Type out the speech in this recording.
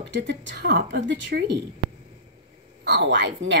At the top of the tree. Oh, I've never